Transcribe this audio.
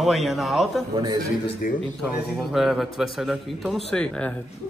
Amanhã na alta. Bonezinho dos deuses. Então, tu vai sair daqui. Então não sei. É,